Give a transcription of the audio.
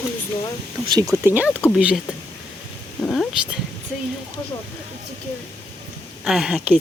Не знаю. Там ще й котенятко біжить. Бачите? Це її ухажор. Тільки Ага,.